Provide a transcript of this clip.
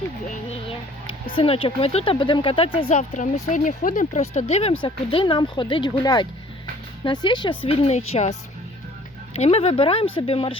Сидіння. Синочок, ми тут будемо кататися завтра. Ми сьогодні ходимо, просто дивимося, куди нам ходить гулять. У нас є зараз вільний час. І ми вибираємо собі маршрут.